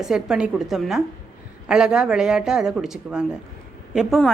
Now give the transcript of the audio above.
Set பண்ணி கொடுத்தோம்னா அழகாக விளையாட்டாக அதை குடிச்சிக்குவாங்க. எப்போ.